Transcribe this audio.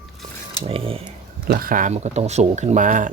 นี่ราคามันก็ต้องสูงขึ้นมา